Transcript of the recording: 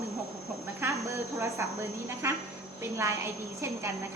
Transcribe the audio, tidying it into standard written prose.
1666 นะคะ เบอร์โทรศัพท์เบอร์นี้นะคะ เป็น Line ID เช่นกันนะคะ